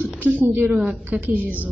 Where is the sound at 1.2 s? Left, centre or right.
Right.